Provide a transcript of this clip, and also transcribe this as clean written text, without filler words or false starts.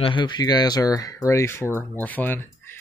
I hope you guys are ready for more fun.